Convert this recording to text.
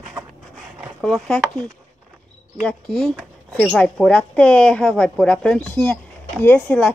Colocar aqui. E aqui você vai pôr a terra, vai pôr a plantinha. E esse lá.